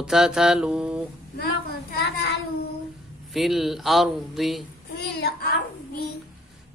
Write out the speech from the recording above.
Tatalu. Maqtatalu. Fil ardi. Fil ardi.